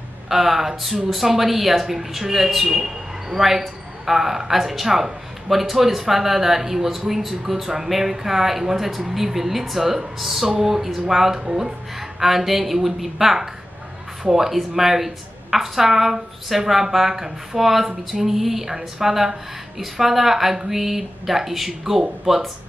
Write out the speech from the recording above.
To somebody he has been betrothed to, right, as a child. But he told his father that he was going to go to America. He wanted to live a little, sow his wild oath, and then he would be back for his marriage. After several back and forth between he and his father, his father agreed that he should go, but